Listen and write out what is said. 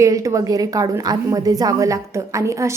Belt वगैरे काढून आतमध्ये जावं लागतं आणि.